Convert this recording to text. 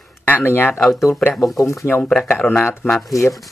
អនុញ្ញាតឲ្យទូលព្រះបង្គំខ្ញុំព្រះករុណាអាត្មាភាព។